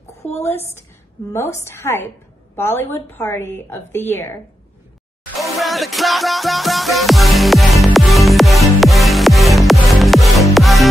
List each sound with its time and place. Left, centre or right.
0.0 s a sound: left
0.4 s a woman's voice: centre
5.4 s music: centre